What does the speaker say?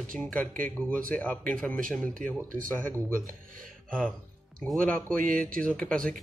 Searching करके Google से आपकी इन्फॉर्मेशन मिलती है, वो तीसरा है गूगल। हाँ, गूगल आपको ये चीज़ों के पैसे।